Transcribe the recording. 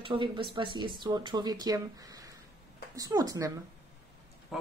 Człowiek bez pasji jest człowiekiem smutnym.